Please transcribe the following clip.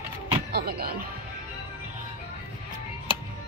Oh my god.